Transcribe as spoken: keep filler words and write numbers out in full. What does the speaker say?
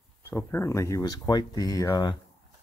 So apparently he was quite the uh,